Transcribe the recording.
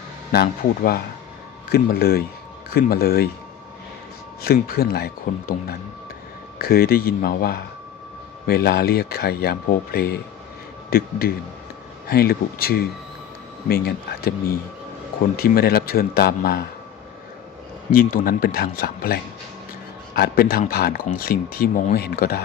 นางพูดว่า ขึ้นมาเลย ขึ้นมาเลย ซึ่งเพื่อนหลายคนตรงนั้น เคยได้ยินมาว่า เวลาเรียกใครยามโพล้เพล้ดึกดื่นให้ระบุชื่อ ไม่งั้นอาจจะมีคนที่ไม่ได้รับเชิญตามมา ยิ่งตรงนั้นเป็นทางสามแพร่ง อาจเป็นทางผ่านของสิ่งที่มองไม่เห็นก็ได้